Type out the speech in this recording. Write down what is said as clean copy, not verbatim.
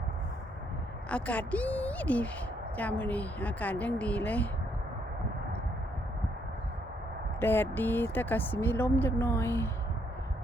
อากาศดีดีจ้ามื้อนี้ อากาศยังดีเลย แดดดีแต่ก็สิมีลมจักหน่อย